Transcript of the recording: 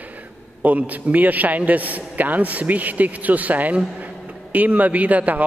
Und mir scheint es ganz wichtig zu sein, immer wieder darauf